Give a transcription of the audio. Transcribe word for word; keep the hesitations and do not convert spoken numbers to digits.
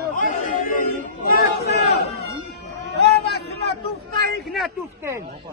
Ով ասում է տուֆ տա, ինքն է տուֆ տել։